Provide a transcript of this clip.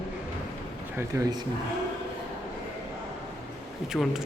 잘 되어 있습니다. 이쪽은 또.